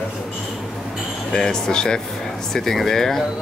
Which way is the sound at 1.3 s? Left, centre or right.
Centre.